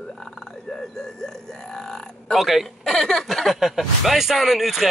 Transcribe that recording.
Oké. Wij staan in Utrecht.